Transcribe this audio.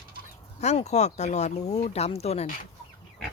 พังคอกตลอดหมูดำตัวนั้น